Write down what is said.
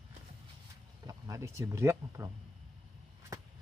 ប្លុកមកដូចជារៀបប្លុក។